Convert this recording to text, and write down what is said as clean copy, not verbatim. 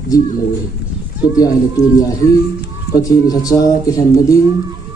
Dihlou ahi. Chuti ahile tunia hi Pathen lhacha kilhenna ding,